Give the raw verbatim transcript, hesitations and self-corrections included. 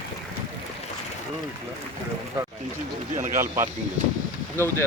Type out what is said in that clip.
నుంచి వెనకాల పార్కింగ్. ఇంకా ఉంది.